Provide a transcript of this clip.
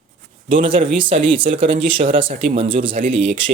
2020 साली इचलकरंजी शहरासाठी मंजूर झालेली 100.